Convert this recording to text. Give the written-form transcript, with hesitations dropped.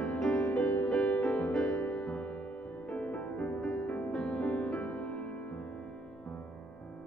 (no speech)